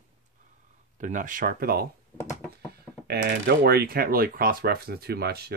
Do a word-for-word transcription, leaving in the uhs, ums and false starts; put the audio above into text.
They're not sharp at all. And don't worry, you can't really cross-reference it too much.